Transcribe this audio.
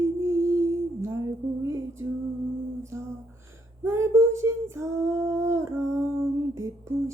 날 구해주사 넓으신 사랑 베푸.